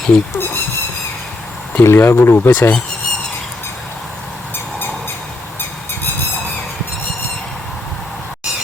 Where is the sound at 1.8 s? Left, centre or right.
Left.